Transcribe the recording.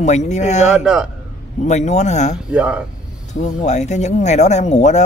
Mình đi với ai? Mình luôn hả? Dạ. Thương vậy. Thế những ngày đó là em ngủ ở đâu?